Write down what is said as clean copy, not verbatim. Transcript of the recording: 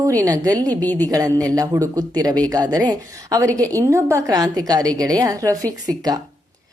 ಊರಿನ ಗಲ್ಲಿ ಬೀದಿಗಳನ್ನೆಲ್ಲ ಹುಡುಕುತ್ತಿರಬೇಕಾದರೆ ಅವರಿಗೆ ಇನ್ನೊಬ್ಬ ಕ್ರಾಂತಿಕಾರಿ ಗೆಳೆಯ ರಫೀಕ್ ಸಿಕ್ಕ.